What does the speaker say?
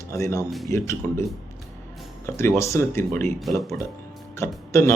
அதை நாம் ஏற்றுக்கொண்டு கர்த்தருடைய வசனத்தின்படி பலப்பட கர்த்தர்.